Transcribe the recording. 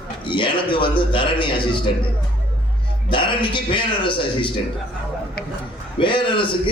எனக்கு வந்து தரணி அசிஸ்டண்ட், தரணிக்கு பேரரசு அசிஸ்டண்ட், பேரரசுக்கு.